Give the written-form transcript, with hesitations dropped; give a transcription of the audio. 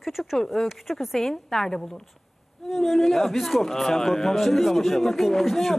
Küçük Hüseyin nerede bulundu? Ya biz korktuk. Sen korkmamışsın maşallah.